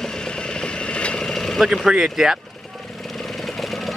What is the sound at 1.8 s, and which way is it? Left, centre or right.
Speech, centre.